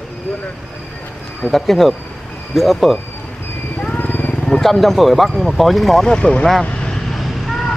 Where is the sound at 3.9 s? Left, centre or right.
Left.